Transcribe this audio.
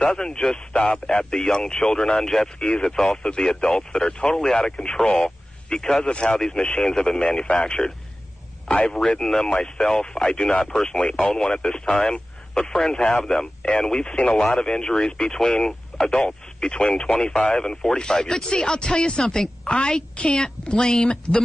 Doesn't just stop at the young children on jet skis. It's also the adults that are totally out of control because of how these machines have been manufactured. I've ridden them myself. I do not personally own one at this time, but friends have them. And we've seen a lot of injuries between adults, between 25 and 45 years. But see, I'll tell you something. I can't blame the